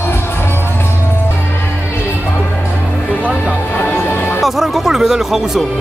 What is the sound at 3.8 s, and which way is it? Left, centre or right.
Music, left.